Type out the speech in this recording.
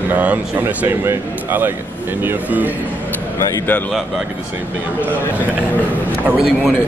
Nah, I'm the same way. I like Indian food, and I eat that a lot, but I get the same thing every time. I really wanted